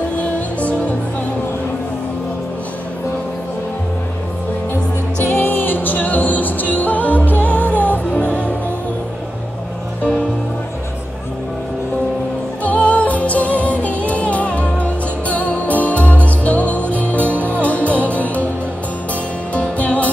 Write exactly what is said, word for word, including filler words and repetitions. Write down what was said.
Colors are fine. As the day you chose to walk out of my life. Four and twenty hours ago, I was floating on the breeze. Now I'm